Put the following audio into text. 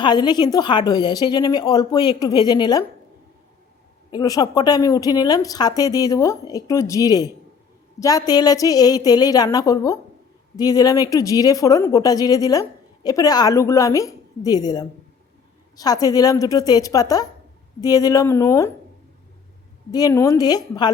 ভাজলে কিন্তু হার্ড হয়ে যায়, সেই জন্য আমি অল্পই একটু ভেজে নিলাম। এগুলো সবকটা আমি উঠিয়ে নিলাম। সাথে দিয়ে দেবো একটু জিরে, যা তেল আছে এই তেলেই রান্না করব। দিয়ে দিলাম একটু জিরে ফোড়ন, গোটা জিরে দিলাম। এরপরে আলুগুলো আমি দিয়ে দিলাম, সাথে দিলাম দুটো তেজপাতা, দিয়ে দিলাম নুন, দিয়ে ভালো।